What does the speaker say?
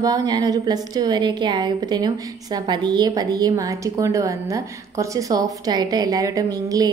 സ്വഭാവം ഞാനൊരു +2 വരെയൊക്കെ ആയപ്പോഴത്തേനും പതിയെ പതിയെ മാറ്റിക്കൊണ്ട് വന്ന് കുറച്ച് സോഫ്റ്റായിട്ട് എല്ലാവരുമായിട്ടും മിങ്കിൾ.